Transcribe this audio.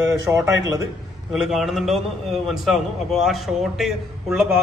ഷോർട്ടായിട്ടുള്ളത്. നിങ്ങൾ കാണുന്നുണ്ടോ എന്ന് മനസ്സിലാവുന്നു. അപ്പോൾ ആ ഷോർട്ട് ഉള്ള ഭാഗം.